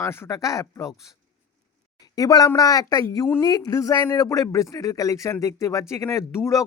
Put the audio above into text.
500 টাকা অ্যাপ্রক্স। এবার আমরা একটা ইউনিক ডিজাইনের ওপরে ব্রেসলেটের কালেকশন দেখতে পাচ্ছি। এখানে দু